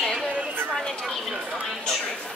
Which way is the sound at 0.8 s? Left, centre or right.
Centre.